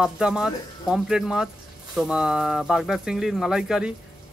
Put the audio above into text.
পাবদা মাছ, পমফ্রেট মাছ, তোমার বাগদা চিংড়ির মালাইকারি।